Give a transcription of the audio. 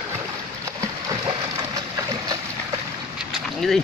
Cái gì?